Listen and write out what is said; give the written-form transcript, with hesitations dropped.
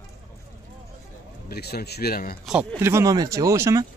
1-2 so'm tushib beraman. Xo'p, telefon nomerichi o'shami?